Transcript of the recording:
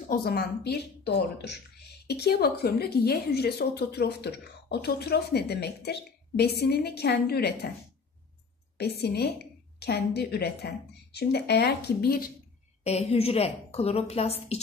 O zaman 1 doğrudur. 2'ye bakıyorum, diyor ki Y hücresi ototroftur. Ototrof ne demektir? Besinini kendi üreten. Besini kendi üreten. Şimdi eğer ki bir hücre kloroplast